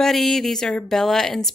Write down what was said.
These are Bella and